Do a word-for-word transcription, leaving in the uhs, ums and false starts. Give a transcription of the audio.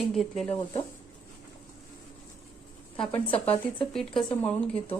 घेतलेलं होतं. तर आपण चपातीचं पीठ कसं मळून घेतो.